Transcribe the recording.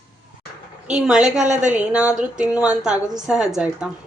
ಈ ಮಳೆಗಾಲದಲ್ಲಿ ಏನಾದರೂ ತಿನ್ನುವ ಅಂತ ಆಗೋದು ಸಹಜ ಆಯಿತಾ.